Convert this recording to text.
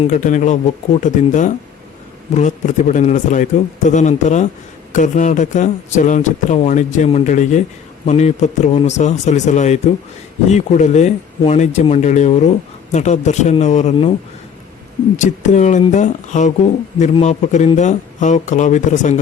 ಸಂಘಟನೆಗಳ ಒಕ್ಕೂಟದಿಂದ ಬೃಹತ್ ಪ್ರತಿಭಟನೆ ನಡೆಸಲಾಯಿತು. ತದನಂತರ ಕರ್ನಾಟಕ ಚಲನಚಿತ್ರ ವಾಣಿಜ್ಯ ಮಂಡಳಿಗೆ ಮನವಿ ಪತ್ರವನ್ನು ಸಹ ಸಲ್ಲಿಸಲಾಯಿತು. ಈ ಕೂಡಲೇ ವಾಣಿಜ್ಯ ಮಂಡಳಿಯವರು ನಟ ದರ್ಶನ್ ಅವರನ್ನು ಚಿತ್ರಗಳಿಂದ ಹಾಗೂ ನಿರ್ಮಾಪಕರಿಂದ ಹಾಗೂ ಕಲಾವಿದರ ಸಂಘ.